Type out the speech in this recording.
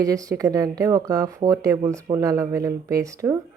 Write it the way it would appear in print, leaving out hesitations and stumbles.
Kgs chicken అంటే ఒక 4 table స్పూన్ల అల్లం వెల్లుల్లి పేస్టు.